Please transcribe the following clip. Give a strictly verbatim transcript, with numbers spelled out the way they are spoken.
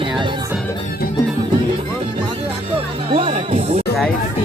आज. गाईज.